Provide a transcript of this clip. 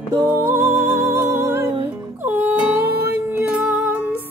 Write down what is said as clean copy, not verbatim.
Tôi cố nhân.